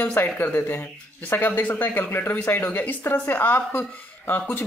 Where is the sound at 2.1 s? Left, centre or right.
Left.